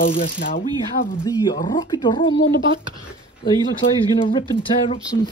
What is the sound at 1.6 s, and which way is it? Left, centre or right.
Speech, centre.